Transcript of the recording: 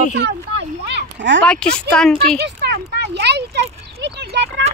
हैं? पाकिस्तान की। पाकिस्तान।